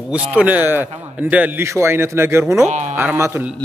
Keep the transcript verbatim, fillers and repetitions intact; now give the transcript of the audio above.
ውስጡን እንደ ሊሾ አይነት ነገር ሆኖ አርማቱን።